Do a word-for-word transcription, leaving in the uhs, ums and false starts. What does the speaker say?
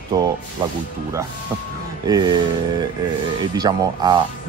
La cultura e, e, e diciamo ha.